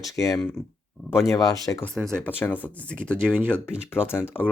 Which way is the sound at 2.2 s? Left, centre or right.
Left.